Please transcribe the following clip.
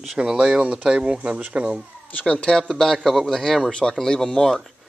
I'm just going to lay it on the table, and I'm just going to tap the back of it with a hammer so I can leave a mark.